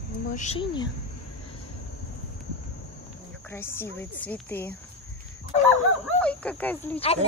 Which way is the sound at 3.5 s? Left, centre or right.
Centre.